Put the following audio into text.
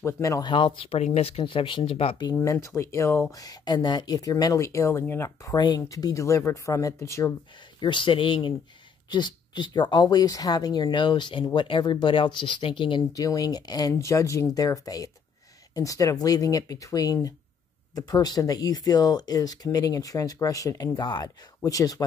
With mental health, spreading misconceptions about being mentally ill, and that if you're mentally ill and you're not praying to be delivered from it, that you're sitting and just you're always having your nose in what everybody else is thinking and doing and judging their faith instead of leaving it between the person that you feel is committing a transgression and God, which is what